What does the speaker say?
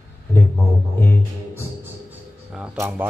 Lên 1 E. Đó, toàn bộ.